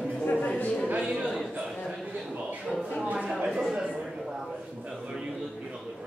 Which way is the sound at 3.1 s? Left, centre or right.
Centre.